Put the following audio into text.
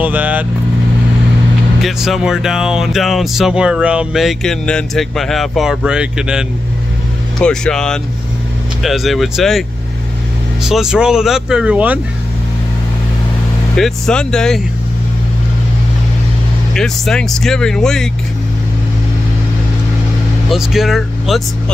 Of that. Get somewhere down somewhere around Macon, then take my half hour break and then push on, as they would say. So let's roll it up, everyone. It's Sunday. It's Thanksgiving week. Let's get her. Let's